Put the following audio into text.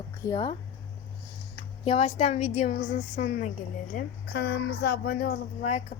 Bakıyor. Yavaştan videomuzun sonuna gelelim. Kanalımıza abone olup like.